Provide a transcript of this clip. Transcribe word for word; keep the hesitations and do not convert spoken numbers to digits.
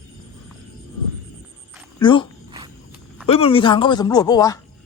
เดี๋ยว เฮ้ย มันมีทางเข้าไปสำรวจปะวะ